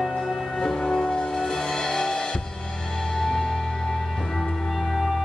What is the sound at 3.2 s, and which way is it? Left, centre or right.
Music, centre.